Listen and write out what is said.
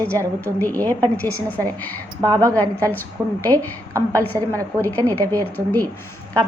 జరుగుతుంది. ఏ పని చేసినా సరే బాబా గారిని తలుచుకుంటే కంపల్సరీ మన కోరిక నెరవేరుతుంది.